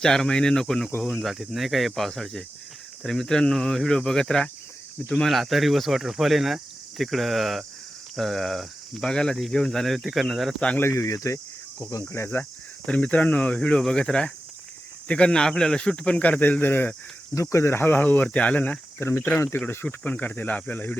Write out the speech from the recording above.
4 महिने नको नको होऊन जातात नाही का हे पावसाळ्याचे. तर मित्रांनो, व्हिडिओ बघत राहा. मी तुम्हाला आता रिवर्स वॉटरफॉल आहे ना, तिकडं बघायला ते घेऊन जाणार आहे. तिकडनं जरा चांगला व्ह्यू येतो आहे कोकणकड्याचा. तर मित्रांनो, व्हिडिओ बघत राहा. तिकडनं आपल्याला शूट पण करता येईल. जर धुकं जर हळूहळू वरती आलं ना, तर मित्रांनो, तिकडं शूट पण करता येईल आपल्याला व्हिडिओ.